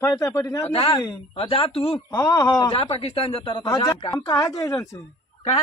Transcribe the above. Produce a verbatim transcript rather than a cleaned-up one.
फटा फटी ना। जा। नहीं। हाँ, जा तू। हाँ हाँ। जा पाकिस्तान जाता रहता। जा। हाँ, जा, हम काहे जाए एजेंसी? काहे?